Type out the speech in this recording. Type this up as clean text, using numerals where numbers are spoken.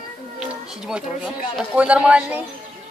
Седьмой тоже. Такой нормальный.